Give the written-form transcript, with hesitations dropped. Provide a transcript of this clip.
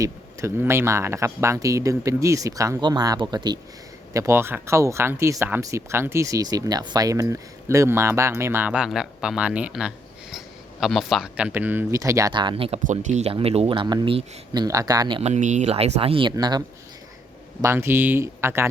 10 ถึงไม่มานะครับ บางทีดึงเป็น 20 ครั้งก็มาปกติ แต่พอเข้าครั้งที่ 30 ครั้งที่ 40 เนี่ย ไฟมันเริ่มมาบ้างไม่มาบ้างแล้วประมาณนี้นะ เอามาฝากกันเป็นวิทยาทานให้กับคนที่ยังไม่รู้นะ มันมีหนึ่งอาการเนี่ยมันมีหลายสาเหตุนะครับ บางทีอาการ